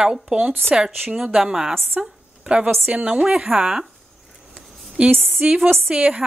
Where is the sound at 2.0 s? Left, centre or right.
Right.